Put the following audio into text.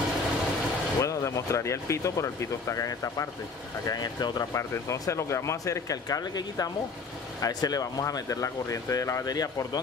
Bueno, demostraría el pito, pero el pito está acá en esta parte, acá en esta otra parte. Entonces lo que vamos a hacer es que al cable que quitamos, a ese le vamos a meter la corriente de la batería. ¿Por dónde?